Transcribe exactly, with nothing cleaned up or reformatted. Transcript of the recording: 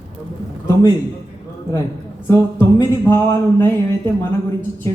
తొమ్మిది, right. So తొమ్మిది భావాలు ఉన్నాయి ఏవైతే మన గురించి చెడు.